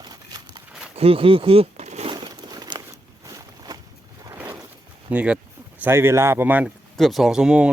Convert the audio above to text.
คือ นี่ก็ใช้เวลาประมาณเกือบ2 ชั่วโมง